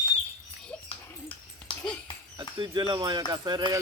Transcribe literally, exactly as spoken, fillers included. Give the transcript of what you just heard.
അത്യുജ്വലമായ കസേരകൾ.